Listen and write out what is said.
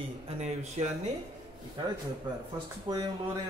అనే విషయాన్ని ఇక్కడ చెప్పారు. ఫస్ట్ పోయంలోనే.